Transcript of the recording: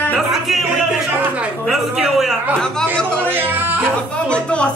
名付け親でしょ。名付け親。山本は。